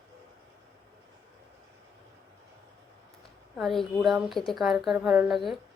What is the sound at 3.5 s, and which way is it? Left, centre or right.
Speech, centre.